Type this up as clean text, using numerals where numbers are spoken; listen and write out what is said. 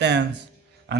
Tense.